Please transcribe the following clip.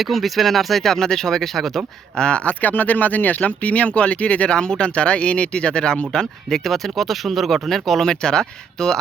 আলাইকুম, বিসমিল্লাহ নার্সারিতে আপনাদের সবাইকে স্বাগতম। আজকে আপনাদের মাঝে নিয়ে আসলাম প্রিমিয়াম কোয়ালিটির এই যে রামবুটান চারা, N80 জাতের রামবুটান। দেখতে পাচ্ছেন কত সুন্দর গঠনের কলমের চারা। তো।